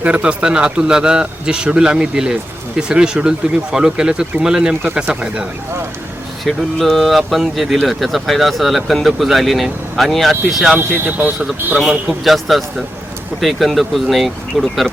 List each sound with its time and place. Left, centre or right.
0.0 s a man's voice: centre
6.4 s speech: centre
10.8 s speech: right
11.9 s speech: centre